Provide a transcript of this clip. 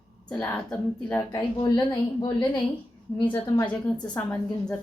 चला आता मी तिला काही बोलले नाही, मीच आता माझ्या घरचं सामान घेऊन जाते.